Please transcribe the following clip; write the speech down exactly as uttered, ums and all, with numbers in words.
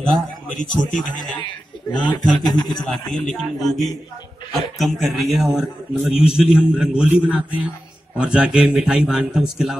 मेरी छोटी बहन है, वो हल्के फुल्के चलाती है, लेकिन वो भी अब कम कर रही है। और मतलब यूजुअली हम रंगोली बनाते हैं और जाके मिठाई बांटते हैं, उसके अलावा।